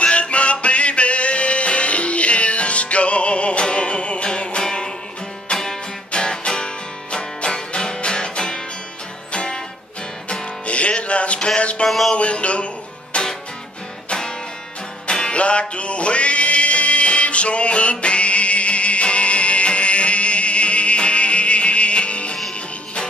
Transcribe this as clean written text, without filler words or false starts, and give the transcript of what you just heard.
That my baby is gone. The headlights pass by my window like the waves on the beach.